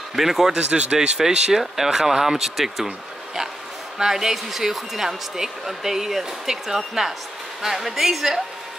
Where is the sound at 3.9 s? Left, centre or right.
Centre.